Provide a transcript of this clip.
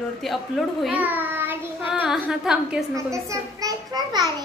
वरती अपलोड होईल. हां, थांब, केस नको. सरप्राईज पण.